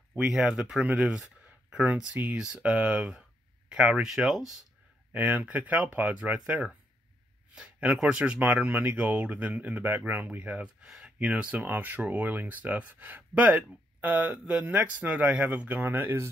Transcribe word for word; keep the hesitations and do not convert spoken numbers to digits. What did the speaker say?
We have the primitive currencies of cowrie shells and cacao pods right there. And of course, there's modern money gold, and then in the background we have, you know, some offshore oiling stuff. But uh, the next note I have of Ghana is